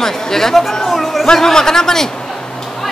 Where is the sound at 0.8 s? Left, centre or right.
Centre.